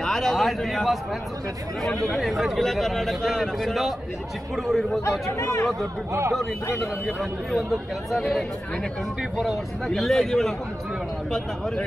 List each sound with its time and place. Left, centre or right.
0.0 s a man's voice: centre
2.0 s a man's voice: centre
5.4 s speech: left
7.1 s a man's voice: centre